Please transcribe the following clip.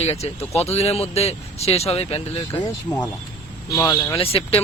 গেছে। তো কতদিনের মধ্যে শেষ হবে প্যান্ডেলের কাজ? শেষ মহলা। মহালয়া মানে সেপ্টেম্বর।